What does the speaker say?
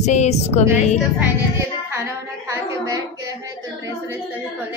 से इसको भी। तो फाइनली अभी खाना वाना खा के बैठ गए हैं, तो ड्रेस व्रेस सभी खोले।